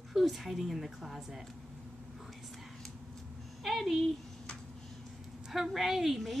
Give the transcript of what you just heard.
Who's hiding in the closet? Who is that? Eddie! Hooray!